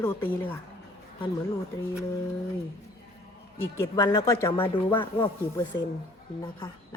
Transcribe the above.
โรตีเลยค่ะ พันเหมือนโรตีเลย อีก7 วันแล้วก็จะมาดูว่างอกกี่เปอร์เซ็นต์นะคะ